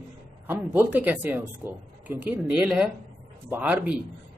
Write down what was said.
हम बोलते कैसे हैं उसको, क्योंकि नेल है बाहर भी।